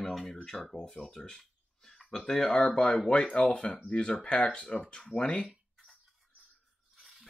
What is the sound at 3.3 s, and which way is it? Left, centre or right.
Speech, left.